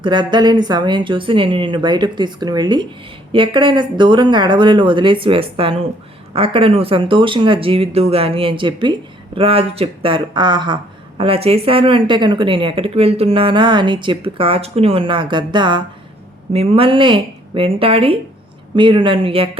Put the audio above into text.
గ్రద్ద లేని సమయం చూసి నేను నిన్ను బయటకు తీసుకుని వెళ్ళి ఎక్కడైనా దూరంగా అడవులలో వదిలేసి వేస్తాను. అక్కడ నువ్వు సంతోషంగా జీవిద్దువు కానీ అని చెప్పి రాజు చెప్తారు. ఆహా, అలా చేశారు అంటే కనుక నేను ఎక్కడికి వెళ్తున్నానా అని చెప్పి కాచుకుని ఉన్న గద్ద మిమ్మల్నే వెంటాడి మీరు నన్ను ఎక్కడ